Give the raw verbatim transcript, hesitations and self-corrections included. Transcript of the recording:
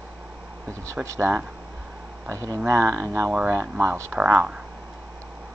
We can switch that by hitting that, and now we're at miles per hour.